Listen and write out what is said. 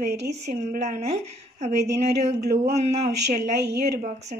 Very സിമ്പിളാണ്. അപ്പോൾ ഇതിനൊരു ഗ്ലൂ ഒന്നും ആവശ്യമില്ല ഈ ഒരു ബോക്സ്.